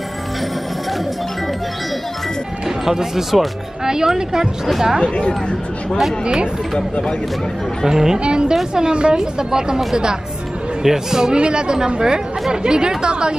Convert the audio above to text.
How does this work? You only catch the duck like this. And there's a number at the bottom of the ducks. Yes. So we will add the number. Bigger total.